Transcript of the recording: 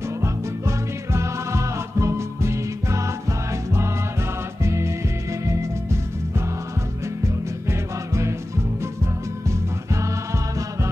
Va junto a mi rastro, mi casa es para ti. Las lecciones de Valventusa, manada.